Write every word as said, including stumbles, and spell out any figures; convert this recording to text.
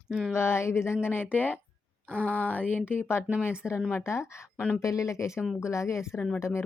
ఈ విధంగానైతే ఏంటి పట్నం వేస్తారనమాట. మనం పెళ్ళిళ్ళకి వేసే ముగ్గులాగా వేస్తారనమాట. మీరు.